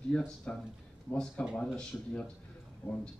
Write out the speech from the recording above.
Studiert, dann in Moskau weiter studiert und.